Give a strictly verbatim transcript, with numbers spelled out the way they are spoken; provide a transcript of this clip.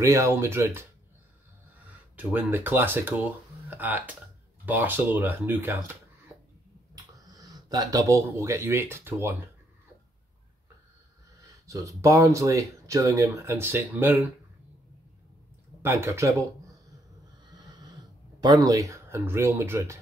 Real Madrid to win the Clasico at Barcelona, Nou Camp. That double will get you eight to one. So it's Barnsley, Gillingham and Saint Mirren. Banker treble. Burnley and Real Madrid.